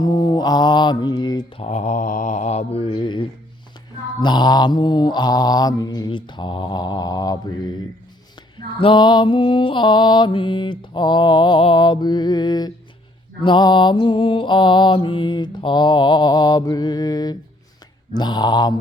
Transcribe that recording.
나무 아미타불, 나무 아미타불, 나무 아미타불, 나무 아미타불, 나무.